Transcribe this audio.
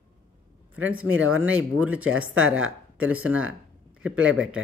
Friends, మీరు ఎవరన్నా ఈ బూర్లు చేస్తారా తెలుసునా? రిప్లై పెట్టండి.